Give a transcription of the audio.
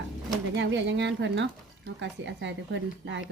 เพิ่นก็ย่างเวียกย่างงานเพิ่นเนาะเฮาก็สิอาศัยแต่เพิ่นหลาย